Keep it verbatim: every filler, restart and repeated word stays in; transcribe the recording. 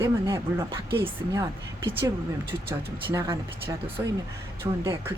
때문에 물론 밖에 있으면 빛을 보면 좋죠. 좀 지나가는 빛이라도 쏘이면 좋은데 그게.